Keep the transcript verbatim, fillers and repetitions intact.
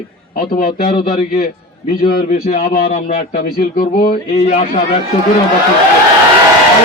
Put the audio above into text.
অথবা তেরো তারিখে বিজয়ের বেশে আবার আমরা একটা মিছিল করব, এই আশা ব্যক্ত করে।